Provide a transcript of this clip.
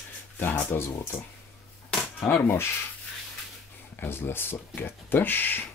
Tehát az volt a hármas, ez lesz a kettes.